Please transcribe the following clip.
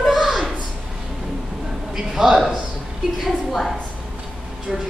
Not? Because. Because what? Georgie.